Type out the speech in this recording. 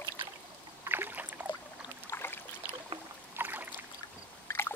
(no speech)